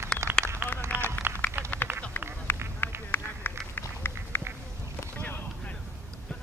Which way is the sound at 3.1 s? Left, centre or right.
Left.